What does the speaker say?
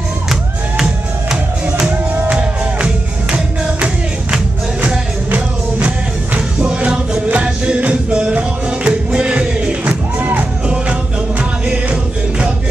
Put on some lashes, put on a big wig. Put on some high heels and tuck.